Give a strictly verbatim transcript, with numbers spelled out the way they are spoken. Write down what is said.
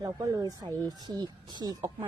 เราก็เลยใส่ฉีกฉีกออกมา